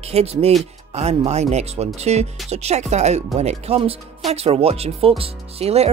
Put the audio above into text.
Kids Made and my next one too, so check that out when it comes. Thanks for watching, folks. See you later.